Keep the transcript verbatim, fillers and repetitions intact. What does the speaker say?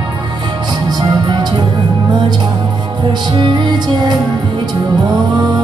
谢谢你这么长的时间陪着我。